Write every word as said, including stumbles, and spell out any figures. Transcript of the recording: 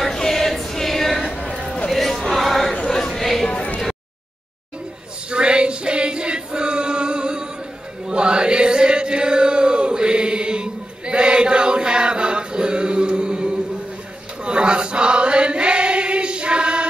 Kids here, this park was made for you. Strange tainted food, what is it doing? They don't have a clue. Cross-pollination.